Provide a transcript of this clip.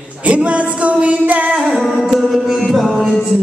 And what's going down, gonna be falling.